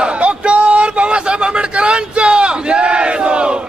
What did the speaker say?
Doctor Babasaheb आंबेडकरांचा.